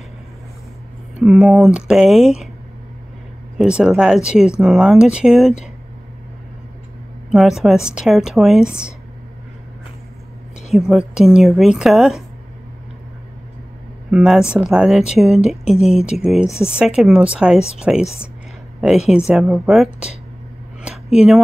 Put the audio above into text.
Mould Bay. There's a latitude and longitude. Northwest Territories. He worked in Eureka. And that's the latitude, 80 degrees. The second most highest place that he's ever worked. You know